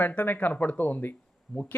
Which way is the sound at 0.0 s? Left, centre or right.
Left.